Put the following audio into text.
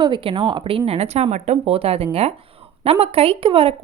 வைக்கணும் அப்படின்னு நினச்சா மட்டும் போதாதுங்க. நம்ம கைக்கு வர.